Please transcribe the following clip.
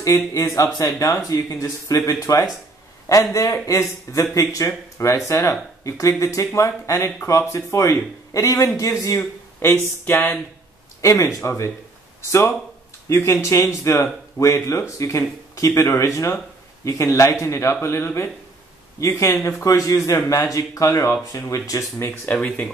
It is upside down, so you can just flip it twice. And there is the picture right side up. You click the tick mark and it crops it for you. It even gives you a scanned image of it. So you can change the way it looks. You can keep it original. You can lighten it up a little bit. You can of course use their magic color option, which just makes everything